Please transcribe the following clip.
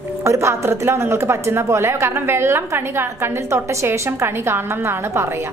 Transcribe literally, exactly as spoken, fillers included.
ഒരു പാത്രത്തിലോ നിങ്ങൾക്ക് പറ്റുന്ന പോലെ, കാരണം വെള്ളം കണി കണ്ണിൽ തൊട്ട ശേഷം കണി കാണണം എന്നാണ് പറയുക.